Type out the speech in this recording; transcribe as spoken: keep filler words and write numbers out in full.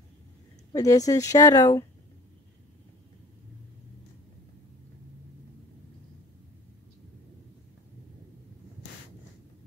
But there's his shadow.